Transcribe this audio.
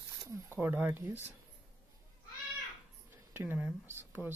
Chord height is 15 mm. Suppose.